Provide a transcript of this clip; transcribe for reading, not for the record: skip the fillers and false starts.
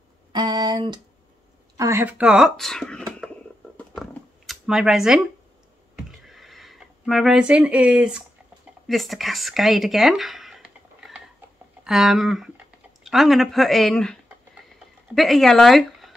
And I have got my resin. My resin is Vista Cascade again. I'm going to put in a bit of yellow.